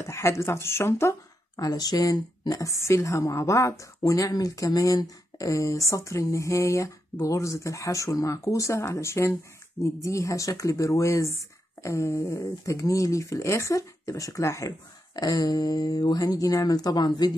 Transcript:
الفتحات بتاعة الشنطة علشان نقفلها مع بعض، ونعمل كمان سطر النهاية بغرزة الحشو المعكوسة علشان نديها شكل برواز تجميلي في الآخر، تبقى شكلها حلو. وهنيجي نعمل طبعا فيديو.